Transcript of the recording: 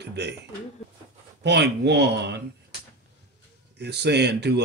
Today. Point one is saying to